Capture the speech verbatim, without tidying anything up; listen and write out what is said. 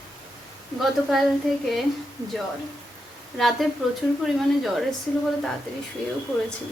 গতকাল থেকে জ্বর, রাতে প্রচুর পরিমাণে জ্বর এসেছিলো বলে তাড়াতাড়ি শুয়েও পড়েছিলাম।